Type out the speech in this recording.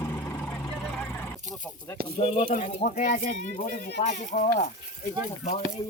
তোর মতন বোকাকে আছে, জীবনে বোকা আছে কো। এই যে।